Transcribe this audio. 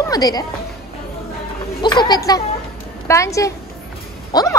Mu Derin? Bu sepetler. Bence. Onu mu